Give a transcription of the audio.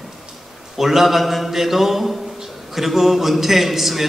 올라갔는데도 그리고 은퇴했음에도.